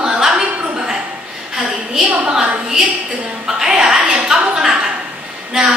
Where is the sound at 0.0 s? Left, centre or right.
Centre.